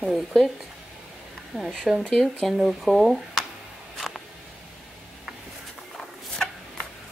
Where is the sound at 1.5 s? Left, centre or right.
Centre.